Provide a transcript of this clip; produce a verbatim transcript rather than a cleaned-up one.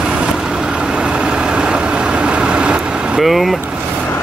Boom.